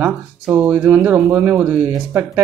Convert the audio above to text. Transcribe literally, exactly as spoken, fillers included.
So இது வந்து ரொம்பவுமே ஒரு எக்ஸ்பெக்டட்.